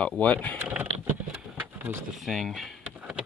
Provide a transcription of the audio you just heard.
What was the thing?